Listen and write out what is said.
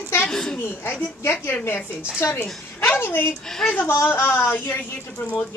Text me. I didn't get your message. Charing. Anyway, first of all, you're here to promote